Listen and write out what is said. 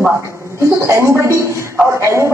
बात हो रही है, ठीक है। तो एनीबडी और एनी।